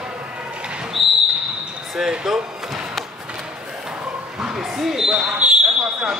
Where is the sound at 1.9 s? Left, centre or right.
Centre.